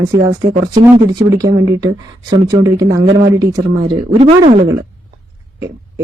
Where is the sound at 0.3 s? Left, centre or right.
Centre.